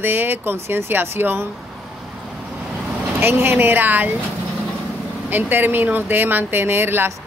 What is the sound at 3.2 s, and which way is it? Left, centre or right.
Speech, right.